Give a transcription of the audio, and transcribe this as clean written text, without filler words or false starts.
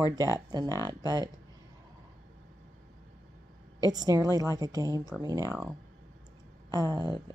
Depth than that, but it's nearly like a game for me now of